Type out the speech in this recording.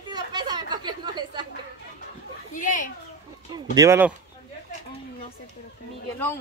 Pido pésame para que no le saque. Miguel. Dímelo. Ay, no sé, pero Miguelón.